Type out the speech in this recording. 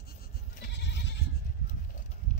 (no speech)